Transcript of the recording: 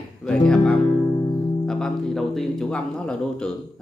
Về cái hợp âm. Hợp âm thì đầu tiên chủ âm nó là đô trưởng.